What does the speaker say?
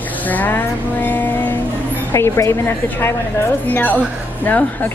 Crab legs. Are you brave enough to try one of those? No. No? Okay.